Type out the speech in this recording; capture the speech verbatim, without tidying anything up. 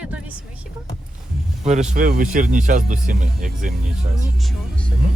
До вісьми хіба? Перейшли в вечірній час до сіми, як зимній час. Нічого собі.